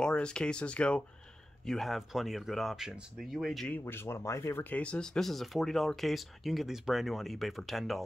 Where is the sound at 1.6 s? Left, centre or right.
Centre.